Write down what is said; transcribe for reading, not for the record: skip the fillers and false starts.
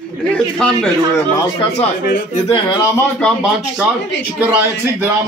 Այդքանն էր ուրեմն, հասկացաք։ Եթե հրաման կամ բան չկար, չկռահեցիք դրա։